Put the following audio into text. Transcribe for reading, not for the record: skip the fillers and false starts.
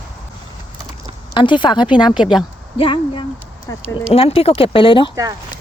อันที่ฝากให้พี่น้ำเก็บยัง ยังตัดไปเลย งั้นพี่ก็เก็บไปเลยเนาะ จ้ะ